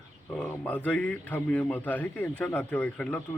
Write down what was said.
माझंही ठाम मत आहे की यांच्या नातेवाईकांना तुम्ही.